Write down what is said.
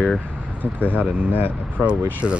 Here, I think they had a net. I probably should have